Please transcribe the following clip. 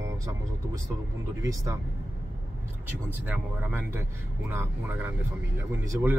Siamo sotto questo punto di vista, ci consideriamo veramente una grande famiglia. Quindi se volete